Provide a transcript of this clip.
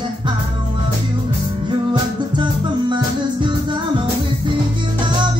That I don't love you. You at the top of my list, 'cause I'm always thinking of.